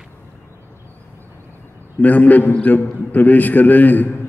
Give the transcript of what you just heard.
में हम लोग जब प्रवेश कर रहे हैं।